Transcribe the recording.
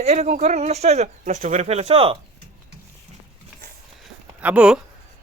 এরকম করে নষ্ট হয়ে যাবে, নষ্ট করে ফেলেছ আবু।